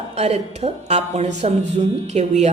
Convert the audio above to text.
अर्थ आपण समजून घेऊया.